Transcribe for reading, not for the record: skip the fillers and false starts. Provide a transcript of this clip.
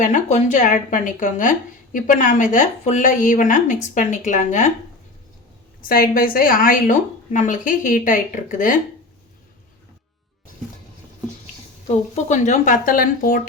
வேணால் கொஞ்சம் ஆட் பண்ணிக்கோங்க. இப்போ நாம் இதை ஃபுல்லாக ஈவனாக மிக்ஸ் பண்ணிக்கலாங்க. Side by side ஆயிலும் நம்மளுக்கு ஹீட் ஆகிட்டுருக்குது. இப்போ உப்பு கொஞ்சம் பத்தலைன்னு போட்டு.